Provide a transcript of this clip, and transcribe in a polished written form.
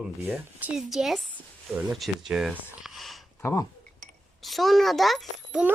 Diye çizeceğiz. Böyle çizeceğiz. Tamam. Sonra da bunu